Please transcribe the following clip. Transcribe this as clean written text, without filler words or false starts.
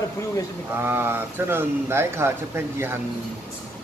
부리고 계십니까? 아, 저는 라이카 접한 지 한